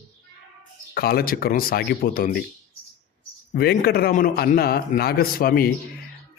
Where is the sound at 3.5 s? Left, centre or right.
Left.